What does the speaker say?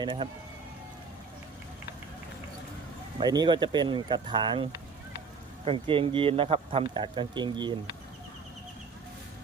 นะครับ ใบนี้ก็จะเป็นกระถาง กางเกงยีนนะครับทำจากกางเกงยีน